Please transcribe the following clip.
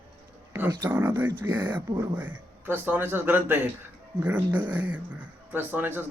प्रस्तावना तर इतकी आहे, अपूर्व आहे. प्रस्तावनेचाच ग्रंथ आहे एक. ग्रंथच आहे. प्रस्तावनेचाच.